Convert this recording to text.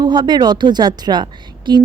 হবে রথযাত্রা। কিন্তু।